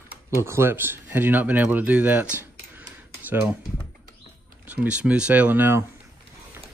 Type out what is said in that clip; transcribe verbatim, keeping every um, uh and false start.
little clips had you not been able to do that. So it's gonna be smooth sailing now.